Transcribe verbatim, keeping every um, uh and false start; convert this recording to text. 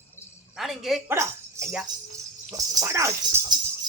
நான் இங்கே. வாடா. ஐயா. வாடா.